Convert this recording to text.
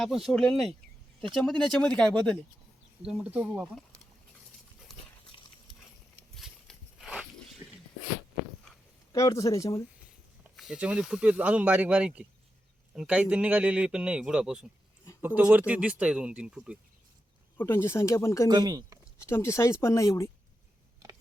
आपण सोडलेलं नाही त्याच्यामध्ये आणि याच्यामध्ये काय बदल आहे, 2 मिनिटं तो बघू आपण. काय वाटतं सर याच्यामध्ये? याच्यामध्ये फुटवे अजून बारीक बारीक आहे आणि काही तर निघालेले पण नाही बुडापासून, फक्त वरती दिसत आहे 2-3 फुटवे. फोटोंची संख्या पण कमी आहे. कमी. स्टंपची साईज पण नाही एवढी.